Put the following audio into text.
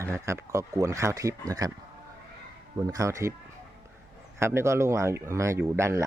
นะครับ ก็กวนข้าวทิพย์นะครับ กวนข้าวทิพย์ ครับนี่ก็ลุงวางมาอยู่ด้านหลัง